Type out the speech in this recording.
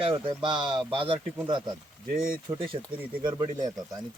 काय होतंय, बाजार टिकून राहतात. जे छोटे शेतकरी ते गडबडीला येतात आणि.